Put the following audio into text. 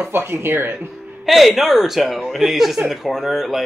Fucking hear it. Hey, Naruto! And he's just in the corner, like.